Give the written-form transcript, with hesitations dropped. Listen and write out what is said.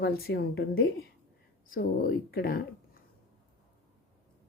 ఉంటుంది. సో ఇక్కడ.